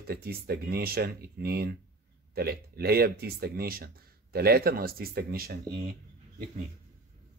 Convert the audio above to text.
T stagnation 2 3، اللي هي T stagnation 3 ناقص T stagnation إيه 2.